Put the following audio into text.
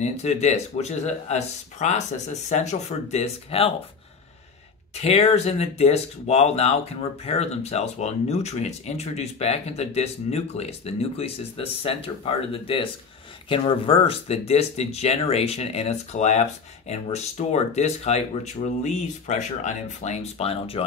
Into the disc, which is a process essential for disc health. Tears in the disc wall now can repair themselves while nutrients introduced back into the disc nucleus, the nucleus is the center part of the disc, can reverse the disc degeneration and its collapse and restore disc height, which relieves pressure on inflamed spinal joints.